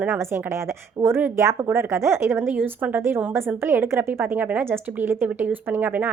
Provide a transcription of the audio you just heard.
அவசியம் கிடையாது. ஒரு கேப்பு கூட இருக்காது. இது வந்து யூஸ் பண்ணுறது ரொம்ப சிம்பிள். எடுக்கிறப்ப பார்த்தீங்க அப்படின்னா ஜஸ்ட் இப்படி இழுத்து விட்டு யூஸ் பண்ணிங்க அப்படின்னா.